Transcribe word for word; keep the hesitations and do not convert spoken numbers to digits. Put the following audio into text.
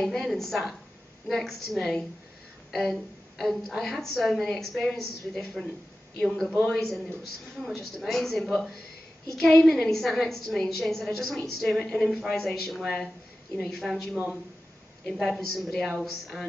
In and sat next to me, and and I had so many experiences with different younger boys, and it was, some of them were just amazing. But he came in and he sat next to me, and Shane said, I just want you to do an improvisation where, you know, you found your mum in bed with somebody else, and